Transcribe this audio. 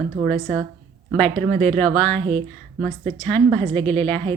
थोडंसं बॅटरमध्ये रवा आहे, मस्त छान भाजले गेलेले आहे.